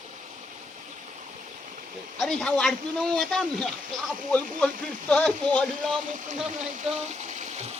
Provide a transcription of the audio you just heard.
अरे ह्या वाढपी नऊ आता मी गोल गोल फिरतोय, बोलला मुकणं नाही तर.